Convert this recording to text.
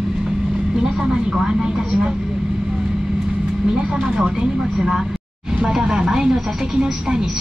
皆様にご案内いたします。皆様のお手荷物は、または前の座席の下に。